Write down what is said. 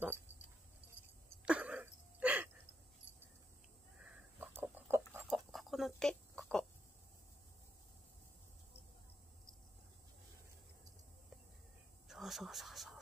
ボン。ここ、ここ、ここ、ここ乗って、ここ。そうそうそうそう。